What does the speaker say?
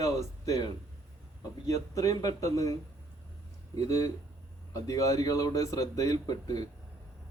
അവസ്ഥയാണ്. അപ്പം എത്രയും പെട്ടെന്ന് ഇത് അധികാരികളുടെ ശ്രദ്ധയിൽപ്പെട്ട്.